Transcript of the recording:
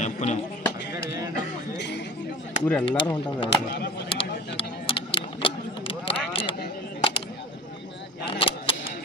ಇವ್ರೆಲ್ಲರೂ ಹೊಂಟಾರ.